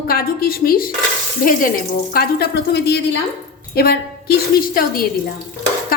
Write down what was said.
কাজু কিশমিশ ভেজে নেব। কাজুটা প্রথমে দিয়ে দিলাম, এবার কিশমিশটাও দিয়ে দিলাম।